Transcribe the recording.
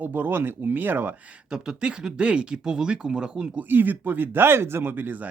Оборони Умєрова, тобто тих людей, які по великому рахунку і відповідають за мобілізацію.